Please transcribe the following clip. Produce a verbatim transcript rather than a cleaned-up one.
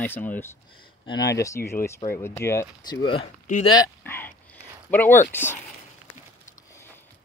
Nice and loose. And I just usually spray it with Jet to uh, do that. But it works.